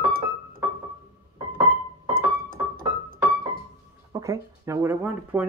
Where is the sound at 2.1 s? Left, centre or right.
Right.